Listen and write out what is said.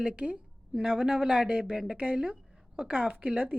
నవనవలాడే బెండకాయలు ఒక half kilo.